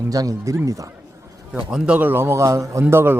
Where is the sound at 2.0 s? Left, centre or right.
Right.